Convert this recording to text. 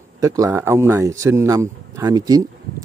Tức là ông này sinh năm 29.